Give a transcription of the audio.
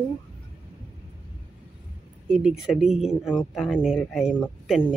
Ibig sabihin, ang tunnel ay 10.